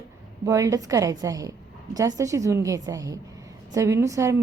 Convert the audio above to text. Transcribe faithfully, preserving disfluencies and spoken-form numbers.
बॉइल्डच करायचं आहे, जास्त शिजवून घ्यायचं आहे. चवीनुसार.